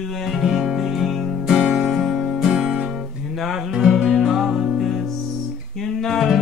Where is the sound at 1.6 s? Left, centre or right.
Centre.